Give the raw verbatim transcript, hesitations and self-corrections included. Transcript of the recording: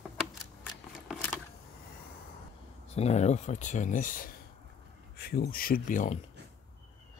So now if I turn this, fuel should be on.